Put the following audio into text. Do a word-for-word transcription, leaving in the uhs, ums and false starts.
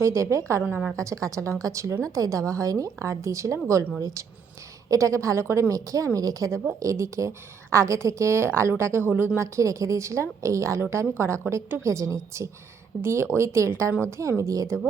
দেবে, কারণ আমার কাছে কাঁচা লঙ্কা ছিল না তাই দেওয়া হয়নি। আর দিয়েছিলাম গোলমরিচ। এটাকে ভালো করে মেখে আমি রেখে দেবো। এদিকে আগে থেকে আলুটাকে হলুদ মাখিয়ে রেখে দিয়েছিলাম, এই আলুটা আমি কড়া করে একটু ভেজে নিচ্ছি। দিয়ে ওই তেলটার মধ্যে আমি দিয়ে দেবো।